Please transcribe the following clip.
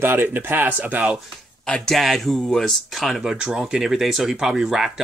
About it in the past about a dad who was kind of a drunk and everything, so he probably racked